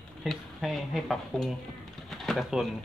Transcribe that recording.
ให้ปรับปรุง แต่ส่วน